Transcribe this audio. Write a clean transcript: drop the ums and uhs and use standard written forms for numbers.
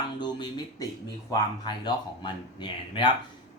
งดูมีมิติมีความไพเราะของมันเนี่ยเห็นไหมครับ